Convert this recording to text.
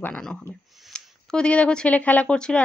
বানানো হবে। তো ওদিকে দেখো ছেলে খেলা করছিল।